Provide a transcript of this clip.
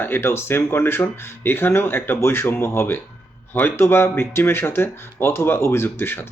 এটাও same condition, এখানেও একটা বৈষম্য হবে, হয়তোবা ভিকটিমের সাথে অথবা অভিযুক্তের সাথে।